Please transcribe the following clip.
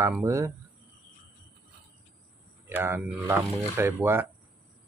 Lama saya buat.